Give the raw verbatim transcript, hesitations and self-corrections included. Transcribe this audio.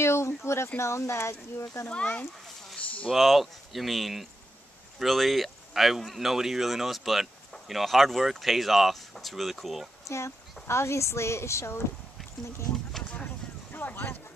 You would have known that you were gonna win? Well, you mean, really, I nobody really knows, but you know, hard work pays off. It's really cool. Yeah, obviously it showed in the game.